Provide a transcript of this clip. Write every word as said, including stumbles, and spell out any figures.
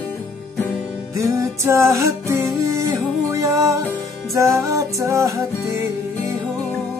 दिल चाहते हो या जा चाहते हो।